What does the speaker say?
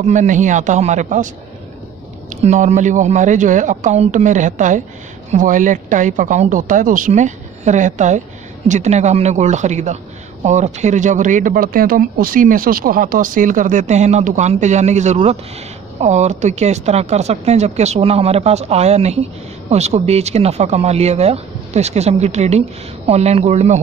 में नहीं आता हमारे पास। नॉर्मली वो हमारे जो है अकाउंट में रहता है, wallet type account होता है, तो उसमें रहता है जितने का हमने गोल्ड ख़रीदा। और फिर जब रेट बढ़ते हैं तो हम उसी में से उसको हाथों हाथ सेल कर देते हैं, ना दुकान पे जाने की ज़रूरत। और तो क्या इस तरह कर सकते हैं जबकि सोना हमारे पास आया नहीं और इसको बेच के नफ़ा कमा लिया गया। तो इस किस्म की trading online gold में।